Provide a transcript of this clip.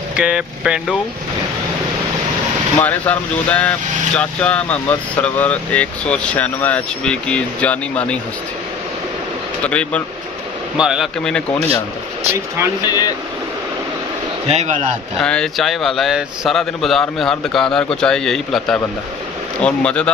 के पेंडू। हमारे साथ मौजूद हैं चाचा मोहम्मद सरवर, 196 HB की जानी मानी हस्ती। तकरीबन हमारे इलाके में इन्हें कौन नहीं जानता। ये चाय वाला आता है। हाँ, ये चाय वाला है। सारा दिन बाजार में हर दुकानदार को चाय यही पिलाता है बंदा और मज़ेदार।